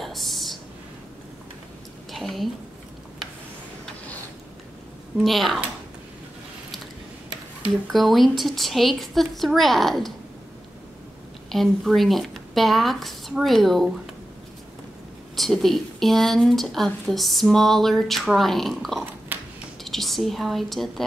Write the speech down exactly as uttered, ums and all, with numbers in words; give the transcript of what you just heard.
This. Okay. Now, you're going to take the thread and bring it back through to the end of the smaller triangle. Did you see how I did that?